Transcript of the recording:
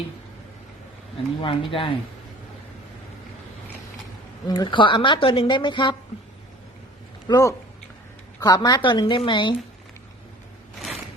อันนี้วางไม่ได้ ขออาม่าตัวหนึ่งได้ไหมครับ ลูก ขออาม่าตัวหนึ่งได้ไหม